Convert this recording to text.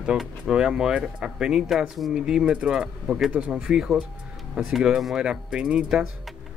Lo voy a mover apenitas un milímetro porque estos son fijos, así que lo voy a mover apenitas.